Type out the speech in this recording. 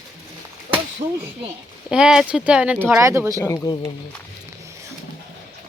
হ্যাঁ, ছুতে হয় না, ধরায় দেবো সব। করবেন না।